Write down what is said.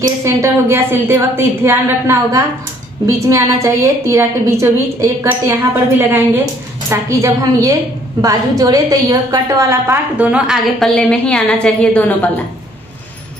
ये सेंटर हो गया। सिलते वक्त ध्यान रखना होगा, बीच में आना चाहिए, तीरा के बीचों बीच। एक कट यहाँ पर भी लगाएंगे ताकि जब हम ये बाजू जोड़े तो ये कट वाला पार्ट दोनों आगे पल्ले में ही आना चाहिए, दोनों पल्ला।